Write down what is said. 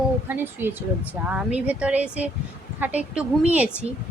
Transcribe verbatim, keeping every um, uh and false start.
ওখানে শুয়েছিল। যা আমি ভেতরে এসে খাটে একটু ঘুমিয়েছি।